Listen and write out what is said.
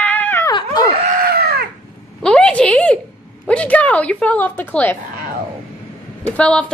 Oh. Luigi! Where'd you go? You fell off the cliff. Ow. You fell off the